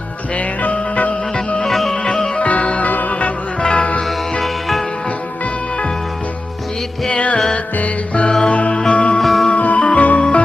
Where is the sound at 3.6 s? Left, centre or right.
Left.